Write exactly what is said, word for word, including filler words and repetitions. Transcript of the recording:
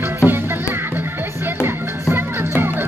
甜的、辣的和咸的，香的、臭的。